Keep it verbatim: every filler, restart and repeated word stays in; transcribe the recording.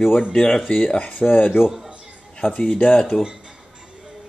بيودع في أحفاده حفيداته.